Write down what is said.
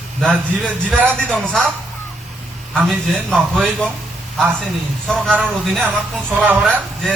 Da jibere didong sat, ami je no thoibong, ar sini sorkaror odine amattun sola porer, je